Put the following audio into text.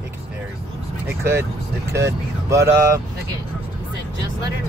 It could vary. It could. But Okay, he said just let her